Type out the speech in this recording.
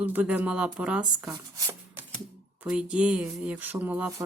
Тут буде мала поразка. По ідеї, якщо мала